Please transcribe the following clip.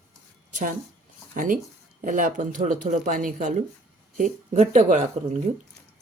छान. आणि याला आपण थोडं थोडं पाणी घालून हे घट्ट गोळा करून घेऊ.